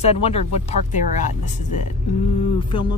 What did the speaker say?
I'd wondered what park they were at, and this is it. Ooh, film.